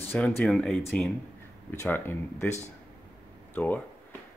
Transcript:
17 and 18, which are in this door.